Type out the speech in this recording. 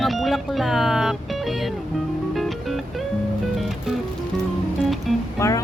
Bulaklak. Ayan o. Parang